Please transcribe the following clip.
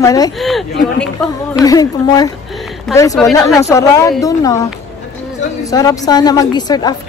Ano? Yawning pa more. Yawning pa more. Guys, wala na. Sarado na. Sarap sana mag-dessert after.